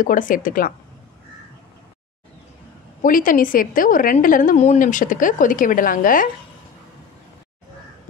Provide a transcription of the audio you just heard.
கூட சேர்த்துக்கலாம். புளி தண்ணி சேர்த்து ஒரு 2லேருந்து 3 நிமிஷத்துக்கு கொதிக்க விடலாங்க.